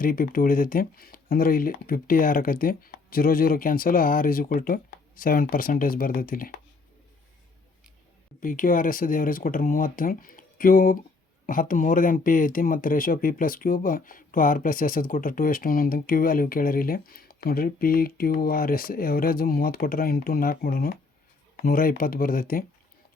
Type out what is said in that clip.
350 ಉಳಿತೈತಿ. ಅಂದ್ರೆ ಇಲ್ಲಿ 50 ಆರ್ ಆಕತಿ. 0 0 cancel, r is equal to 7% ಬರ್ತೈತಿ ಇಲ್ಲಿ. PQRS average ಕೊಟ್ರೆ 30, Q 10 more than P ಐತಿ ಮತ್ತು ratio P plus Q to R plus S ಅದು ಕೊಟ್ಟರೆ 2:1 ಅಂತ. ಕ್ಯೂ ವ್ಯಾಲ್ಯೂ ಕೇಳ್ಯಾರ ಇಲ್ಲಿ. ನೋಡಿರಿ, PQRS average 30 ಕೊಟ್ರೆ ಇಂಟು 4 ಮಾಡೋಣ, 120 ಬರ್ತೈತಿ.